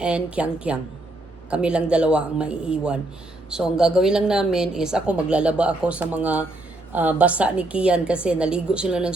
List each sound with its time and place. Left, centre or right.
0.0 s a woman's voice: centre